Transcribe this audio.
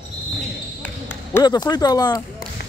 We at the free throw line.